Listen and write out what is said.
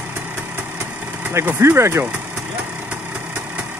Lijkt wel vuurwerk, joh.